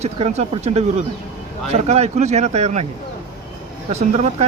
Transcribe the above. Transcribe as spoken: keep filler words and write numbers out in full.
शेतकऱ्यांचा प्रचंड विरोध आहे. सरकार ऐकूनच घ्यायला तयार नाही. त्या संदर्भात काय?